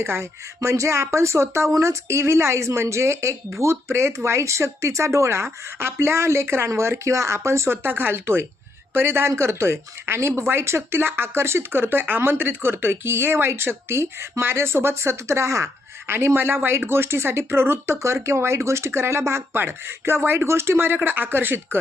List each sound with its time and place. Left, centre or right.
0.0 s speech: right